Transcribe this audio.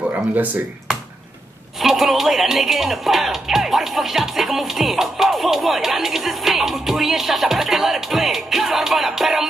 But I mean, let's see. Smoking all late, that nigga in the pound. Why the fuck y'all take him off then? 4-1, y'all niggas is fans. I'm a duty and shots, I bet they let it blend. He try to run, I bet I'm.